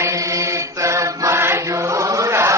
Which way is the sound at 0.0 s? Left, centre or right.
Right.